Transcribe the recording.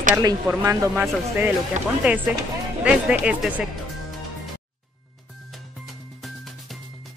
Estarle informando más a usted de lo que acontece desde este sector.